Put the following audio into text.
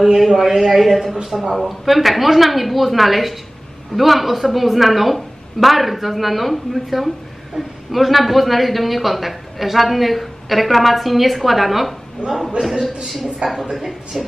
Ojeju, ojej, a ile to kosztowało? Powiem tak, można mnie było znaleźć. Byłam osobą znaną, bardzo znaną w liceum. Można było znaleźć do mnie kontakt. Żadnych reklamacji nie składano. No, myślę, że ktoś się nie skapał tak jak ty się.